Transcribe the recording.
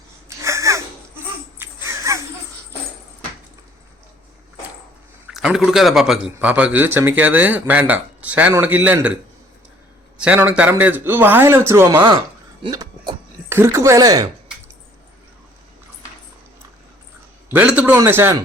அப்படி கொடுக்காத பாப்பாக்கு. பாப்பாக்கு சமைக்காது, வேண்டாம். சேன் உனக்கு இல்லைன்று, சேன் உனக்கு தர முடியாது. வாயில வச்சிருவாமா இந்த கிறுக்கு பயல, வெளுத்து விடுவோம் உன்னை சேன்.